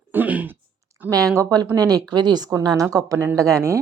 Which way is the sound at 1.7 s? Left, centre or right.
Right.